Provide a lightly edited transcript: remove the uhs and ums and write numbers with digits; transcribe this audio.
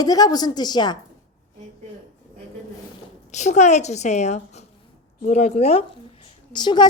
Add가 무슨 뜻이야? Add는 추가해 주세요. 뭐라고요? 추가.